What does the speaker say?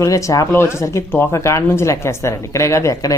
చేపలు వచ్చేసరికి తోక కాడ నుంచి లెక్కేస్తారండి. ఇక్కడే కాదు ఎక్కడైనా.